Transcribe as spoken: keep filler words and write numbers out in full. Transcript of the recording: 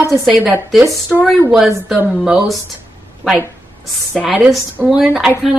I have to say that this story was the most like saddest one I kind of.